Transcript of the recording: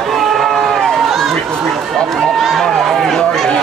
Up, up, come on now. Where are you?